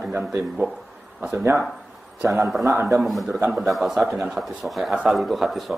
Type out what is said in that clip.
Dengan tembok. Maksudnya jangan pernah Anda membenturkan pendapat saya dengan hadis sahih, asal itu hadis.